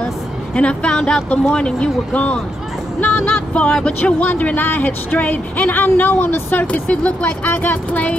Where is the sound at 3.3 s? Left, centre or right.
Centre.